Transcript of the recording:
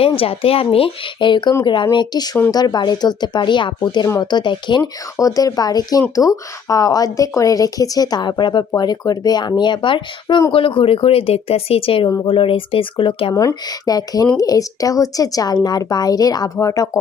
যাতে আমি এরকম গ্রামে একটি সুন্দর বাড়ি তুলতে পারি আপুদের মতো। দেখেন ওদের বাড়ি কিন্তু অর্ধেক করে রেখেছে, তারপর আবার পরে করবে। আমি আবার রুমগুলো ঘুরে ঘুরে দেখতেছি যে রুমগুলোর স্পেসগুলো কেমন। দেখেন এটা হচ্ছে জানলার বাইরের আবহাওয়াটা।